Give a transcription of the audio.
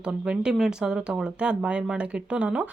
ಒಂದು 20 ಮಿನಿಟ್ಸ್ ಆದರೂ ತೊಗೊಳುತ್ತೆ. ಅದು ಬಾಯ್ಲ್ ಮಾಡೋಕ್ಕಿಟ್ಟು ನಾನು.